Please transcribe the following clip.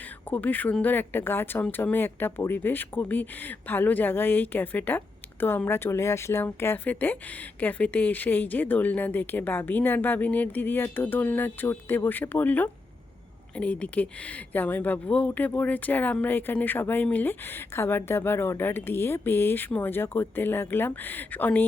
খুবই সুন্দর একটা গা ছমছমে একটা পরিবেশ, খুবই ভালো জায়গা এই ক্যাফেটা। তো আমরা চলে আসলাম ক্যাফেতে। ক্যাফেতে এসে এই যে দোলনা দেখে বাবিন আর বাবিনের দিদি এত দোলনা চড়তে বসে পড়লো। আর এইদিকে জামাইবাবুও উঠে পড়েছে। আর আমরা এখানে সবাই মিলে খাবার দাবার অর্ডার দিয়ে বেশ মজা করতে লাগলাম। অনেক।